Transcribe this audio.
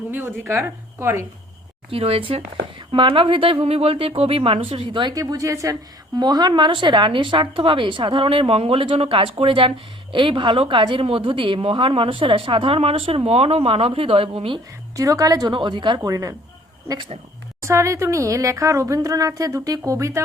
ভূমি অধিকার করে। কি রয়েছে? মানব হৃদয় ভূমি বলতে কবি মানুষের হৃদয়কে বুঝিয়েছেন। মহান মানুষেরা নিঃস্বার্থভাবে সাধারণের মঙ্গলের জন্য কাজ করে যান। এই ভালো কাজের মধ্য দিয়ে মহান মানুষেরা সাধারণ মানুষের মন ও মানব হৃদয় ভূমি চিরকালের জন্য অধিকার করে নেন। নেক্সট দেখো, বর্ষা ঋতু নিয়ে লেখা রবীন্দ্রনাথের দুটি কবিতা।